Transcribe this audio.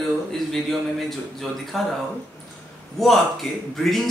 इस वीडियो में मैं जो दिखा रहा हूँ वो आपके ब्रीडिंग।